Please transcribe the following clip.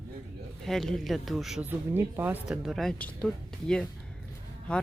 Гелі для душу, зубні пасти, до речі, тут є.